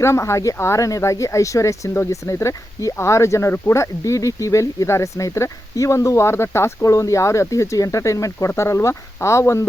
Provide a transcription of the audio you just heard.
ಹಾಗೆ ಆರನೇದಾಗಿ ಐಶ್ವರ್ಯ ಸಿಂಧೋಗಿ ಸ್ನೇಹಿತರೆ. ಈ ಆರು ಜನರು ಕೂಡ DDTVಯಲ್ಲಿ ಇದ್ದಾರೆ ಸ್ನೇಹಿತರೆ. ಈ ಒಂದು ವಾರದ ಟಾಸ್ಕ್ಗಳು ಒಂದು ಯಾರು ಅತಿ ಹೆಚ್ಚು ಎಂಟರ್ಟೈನ್ಮೆಂಟ್ ಕೊಡ್ತಾರಲ್ವ, ಆ ಒಂದು.